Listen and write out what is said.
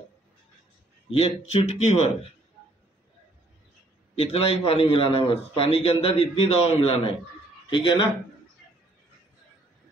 ये चुटकी भर इतना ही पानी मिलाना है बस, पानी के अंदर इतनी दवा मिलाना है, ठीक है ना।